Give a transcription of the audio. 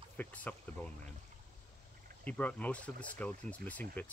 Fix up the Boneman. He brought most of the skeleton's missing bits